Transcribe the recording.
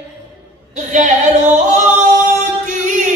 गैरों की।